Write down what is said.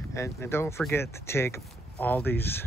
And don't forget to take all these